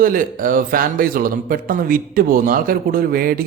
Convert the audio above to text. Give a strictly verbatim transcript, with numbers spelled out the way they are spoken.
കൂടുതൽ fan base ഉള്ളതും പെട്ടെന്ന് വിറ്റ് പോകുന്നു, ആൾക്കാർ കൂടുതൽ മേടി.